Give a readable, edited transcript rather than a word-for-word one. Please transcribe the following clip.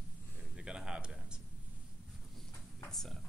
You're going to have it answer. It's